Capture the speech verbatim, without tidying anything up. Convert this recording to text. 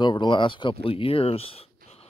Over the last couple of years.